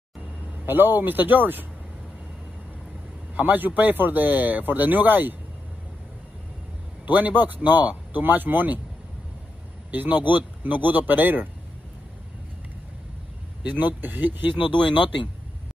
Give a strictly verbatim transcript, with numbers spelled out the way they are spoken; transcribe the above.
Hello, Mister George. How much you pay for the for the new guy? twenty bucks? No, too much money. He's no good, no good operator. He's not he, he's not doing nothing.